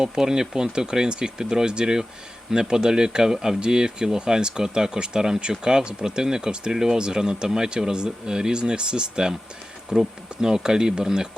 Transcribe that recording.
Опорні пункти українських підрозділів неподалік Авдіївки, Луганського, а також Тарамчука супротивник обстрілював з гранатометів різних систем, крупнокаліберних.